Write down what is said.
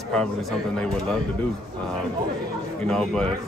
Probably something they would love to do, but